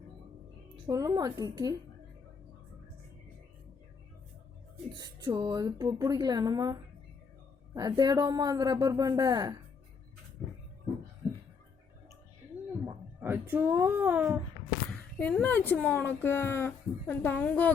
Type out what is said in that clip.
சொல்லுமா கிக்கி. அச்சோ, அது பிடிக்கல என்னம்மா? தேடுவோமா அந்த ரப்பர் பேண்டை? அச்சோ, என்னாச்சுமா உனக்கு? என் தங்கம்.